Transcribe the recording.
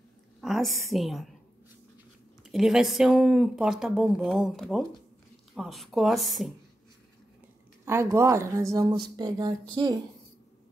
Assim, ó. Ele vai ser um porta-bombom, tá bom? Ó, ficou assim. Agora, nós vamos pegar aqui.